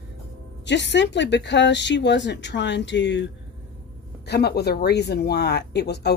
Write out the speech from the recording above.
Just simply because she wasn't trying to come up with a reason why it was